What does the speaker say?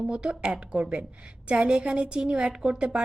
মতো অ্যাড করবেন। চাইলে এখানে চিনিও অ্যাড করতে পারেন।